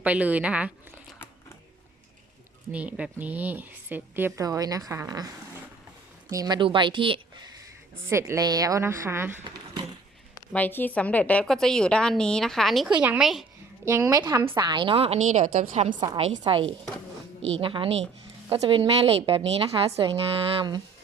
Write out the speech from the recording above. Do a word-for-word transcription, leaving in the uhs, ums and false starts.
ไปเลยนะคะ นี่แบบนี้เสร็จเรียบร้อยนะคะ นี่มาดูใบที่เสร็จแล้วนะคะ ใบที่สำเร็จแล้วก็จะอยู่ด้านนี้นะคะ อันนี้คือยังไม่ยังไม่ทำสายเนาะ อันนี้เดี๋ยวจะทำสายใส่อีกนะคะ นี่ก็จะเป็นแม่เหล็กแบบนี้นะคะ สวยงาม